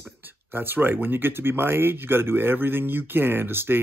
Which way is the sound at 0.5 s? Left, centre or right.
Right.